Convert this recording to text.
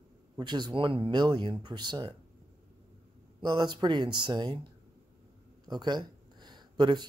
which is 1,000,000%. Now that's pretty insane, okay? But if